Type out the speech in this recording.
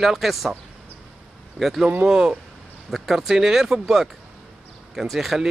لها القصة. قالت له امو ذكرتيني غير في باك، كان تيخلي.